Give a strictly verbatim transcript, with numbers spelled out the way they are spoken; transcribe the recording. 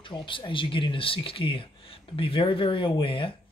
Drops as you get into sixth gear. But be very, very aware.